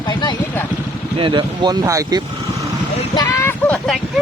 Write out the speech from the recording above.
ไปไหนอีกล่ะ เนี่ยเดี๋ยววนถ่ายคลิป เอ้ยจ้า